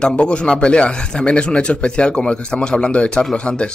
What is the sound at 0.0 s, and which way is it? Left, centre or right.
Speech, left.